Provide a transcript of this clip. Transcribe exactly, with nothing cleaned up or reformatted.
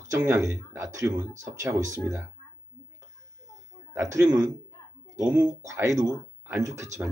적정량의 나트륨은 섭취하고 있습니다. 나트륨은 너무 과해도 안 좋겠지만.